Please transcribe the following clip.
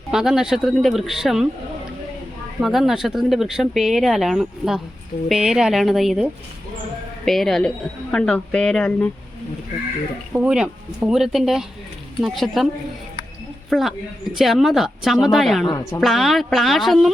മകനക്ഷത്രത്തിന്റെ വൃക്ഷം, മകനക്ഷത്രത്തിന്റെ വൃക്ഷം പേരാലാണ്. ദാ പേരാലാണ്. ദാ ഇത് പേരാല് കണ്ടോ? പേരാലിന് പൂരത്തിന്റെ നക്ഷത്രം ചമതയാണ്. പ്ലാഷെന്നും.